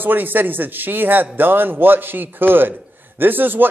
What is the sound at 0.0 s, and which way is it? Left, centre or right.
Speech, right.